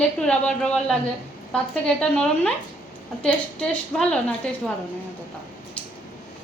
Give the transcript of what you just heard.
একটু rubber rubber লাগে, তার থেকে এটা নরম নয়। আর টেস্ট ভালো না, টেস্ট ভালো নয় অতটা।